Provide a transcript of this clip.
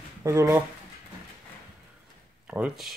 여기 올라와. 옳지.